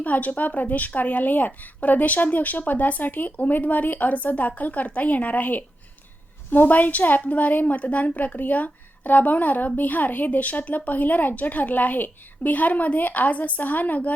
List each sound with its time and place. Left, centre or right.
0.0 s a woman's voice: left